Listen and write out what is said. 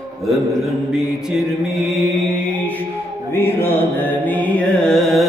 Ömrün bitirmiş viranemiye.